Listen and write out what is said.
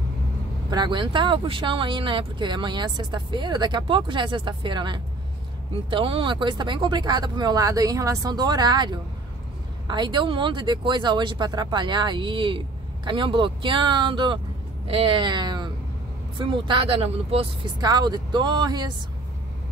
Pra aguentar o puxão aí, né? Porque amanhã é sexta-feira, daqui a pouco já é sexta-feira, né? Então a coisa tá bem complicada pro meu lado aí em relação do horário. Aí deu um monte de coisa hoje pra atrapalhar aí, caminhão bloqueando, fui multada no posto fiscal de Torres.